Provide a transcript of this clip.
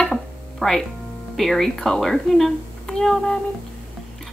Like a bright berry color, you know what I mean?